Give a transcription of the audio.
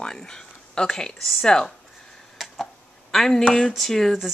One. Okay, so I'm new to the